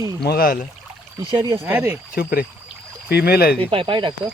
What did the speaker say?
मग आलं. इशारी असते. रे. चुप रे, फिमेल आहे ती. पाय पाय टाकतो.